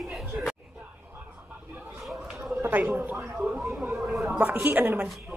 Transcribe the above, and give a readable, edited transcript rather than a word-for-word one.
Patay na. Baka ihian na naman.